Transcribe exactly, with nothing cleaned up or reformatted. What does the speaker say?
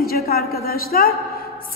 Arkadaşlar?